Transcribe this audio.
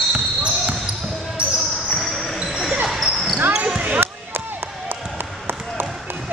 Nice.